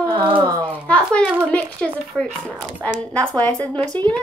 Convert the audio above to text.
Oh. That's why there were mixtures of fruit smells, and that's why I said mostly, you know.